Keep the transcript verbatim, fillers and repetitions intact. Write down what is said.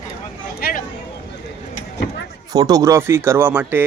Photography કરવા માટે.